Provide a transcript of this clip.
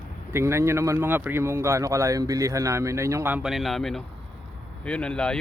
Tingnan nyo naman mga primo kung gaano kalayo yung bilihan namin. Ayun yung company namin, oh. Ayun, ang layo.